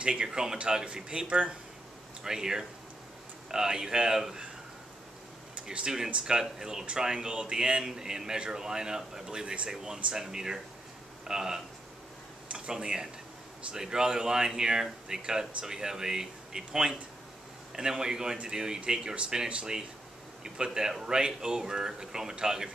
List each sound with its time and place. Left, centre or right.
0.0 s speech: right
1.2 s speech: right
2.2 s speech: centre
5.6 s speech: centre
12.7 s speech: centre